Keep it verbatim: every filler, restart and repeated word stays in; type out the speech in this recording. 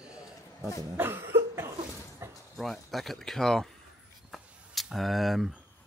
I don't know. Right, back at the car. Um,